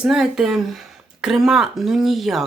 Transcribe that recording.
Знаєте, крема ну ніяк.